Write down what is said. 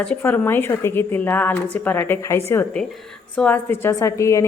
फरमाईश होती की तिला आलूचे पराठे खायचे होते. सो आज तिच्यासाठी आणि.